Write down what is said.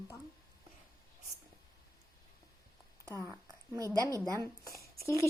Так, ми йдемо, йдемо. Скільки